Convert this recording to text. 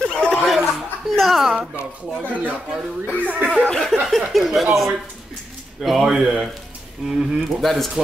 Nah. About clogging your arteries. Oh, wait. Oh yeah. Mm-hmm. That is.